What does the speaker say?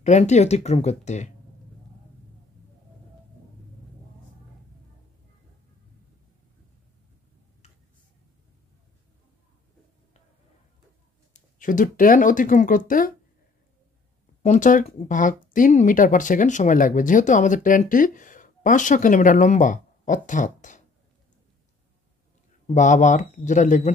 ট্রেনটি অতিক্রম করতে। শুধু ট্রেন অতিক্রম করতে 50/3 metre per second সময় লাগবে, যেহেতু আমাদের ট্রেনটি 500 কিলোমিটার লম্বা, অর্থাৎ বা আবার যেটা লিখবেন।